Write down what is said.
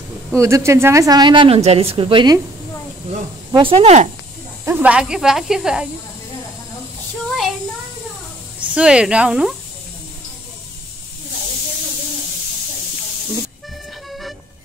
ऊ दुप्चेनसँगै सँगै लानुहुन्छ अरे स्कुल बहिनी? बसेन, भाग्यो भाग्यो भाग्यो। सो हेर्नु आउनु।